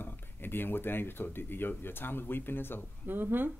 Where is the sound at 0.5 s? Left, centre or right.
Left.